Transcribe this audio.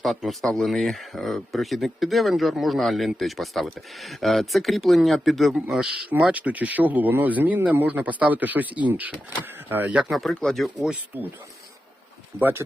Штатно вставлений перехідник під Avenger, можна Allen поставити. Це кріплення під мачту чи щоглу, воно змінне, можна поставити щось інше. Як на прикладі ось тут. Бачите,